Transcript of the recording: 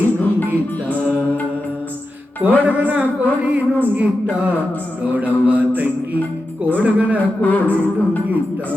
ನುಂಗಿತ್ತ, ಕೋಡಗನ ಕೋಳಿ ನುಂಗಿತ್ತ, ನೋಡವ್ವ ತಂಗಿ ಕೋಡಗನ ಕೋಳಿ ನುಂಗಿತ್ತ.